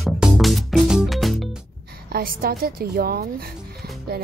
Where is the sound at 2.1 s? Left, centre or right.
Right.